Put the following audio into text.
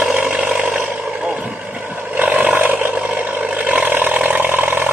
โอ้